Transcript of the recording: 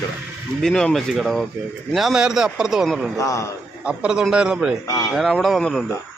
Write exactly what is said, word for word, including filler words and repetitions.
Binu അമ്മച്ചിക്കട. Okay okay. ഞാൻ നേരത്തെ അപ്പുറത്ത് വന്നിട്ടുണ്ട്. ആ. അപ്പുറത്തുണ്ടായിരുന്നപ്പോഴേ ഞാൻ അവിടെ വന്നിട്ടുണ്ട്.